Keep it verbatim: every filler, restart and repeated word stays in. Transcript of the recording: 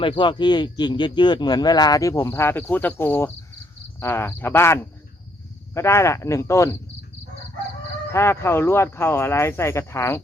ไอ้พวกที่กิ่งยืดๆเหมือนเวลาที่ผมพาไปคูตะโก อ่าแถวบ้าน ก็ได้ละหนึ่งต้น ถ้าเข่าลวดเข่าอะไรใส่กระถาง